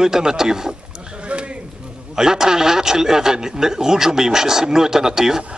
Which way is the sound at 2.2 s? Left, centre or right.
Centre.